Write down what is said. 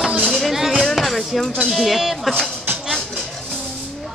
Miren, pidieron la versión familiar.